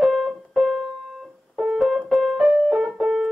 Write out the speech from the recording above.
(no speech)